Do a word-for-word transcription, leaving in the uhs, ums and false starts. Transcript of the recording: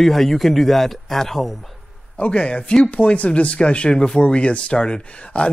You how you can do that at home. Okay, a few points of discussion before we get started. Uh,